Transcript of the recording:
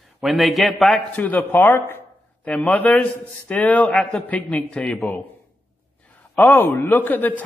When they get back to the park, their mother's still at the picnic table. Oh, look at the